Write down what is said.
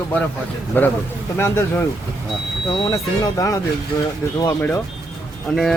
બરફ હશે. બરાબર. તો મેં અંદર જોયું તો મને સિંગનો દાણો જોવા મળ્યો અને.